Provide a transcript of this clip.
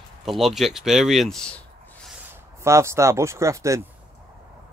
The lodge experience. 5-star bushcrafting.